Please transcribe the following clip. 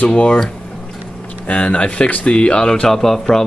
Reservoir, and I fixed the auto top off problem.